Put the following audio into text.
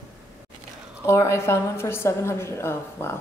Or I found one for 700, oh wow.